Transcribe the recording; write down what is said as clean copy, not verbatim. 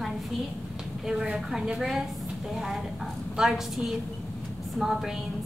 Hind feet. They were carnivorous. They had large teeth, small brains.